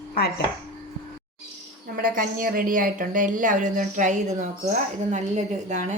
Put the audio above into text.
മാറ്റാം. നമ്മുടെ കഞ്ഞി റെഡി ആയിട്ടുണ്ട്. എല്ലാവരും ഒന്ന് ട്രൈ ചെയ്ത് നോക്കുക. ഇത് നല്ലൊരു ഇതാണ്.